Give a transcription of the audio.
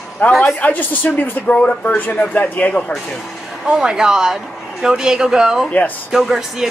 Oh, I just assumed he was the grown-up version of that Diego cartoon. Oh my god. Go Diego, go. Yes. Go Garcia,